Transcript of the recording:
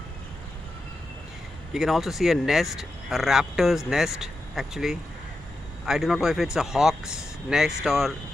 You can also see a nest, a raptor's nest actually. I do not know if it's a hawk's nest or